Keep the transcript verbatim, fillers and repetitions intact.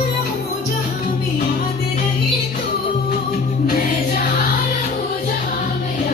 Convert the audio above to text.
रहूं जहां में याद रहे तू। मैं जहां रहूं जहां में।